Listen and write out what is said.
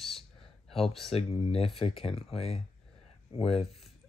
Helps significantly with